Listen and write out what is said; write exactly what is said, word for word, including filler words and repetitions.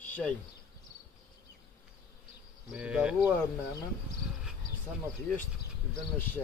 Shenjë. Me dalluar me emën, sa më thjesht i bën me shenjë.